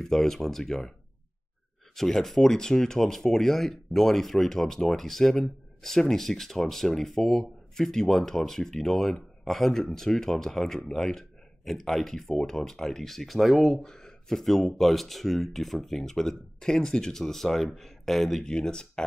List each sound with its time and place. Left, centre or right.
0.0 s speech: centre
2.0 s speech: centre
13.8 s a man's voice: centre
18.4 s speech: centre